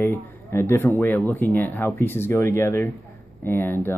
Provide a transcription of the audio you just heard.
And a different way of looking at how pieces go together. And